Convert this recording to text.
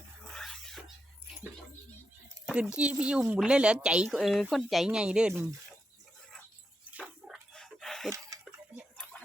ขึ้นขี่พี่อุ้มบุญเลยเหลือใจเออคนใจไงเด้อนี่